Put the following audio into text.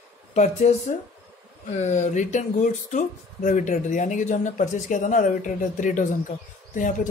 Purchase return goods to Ravi trader, यानी कि जो हमने परचेज किया था ना रवि ट्रेडर 3000 का, तो यहाँ पे।